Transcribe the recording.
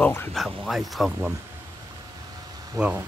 Should have lights on them. Well,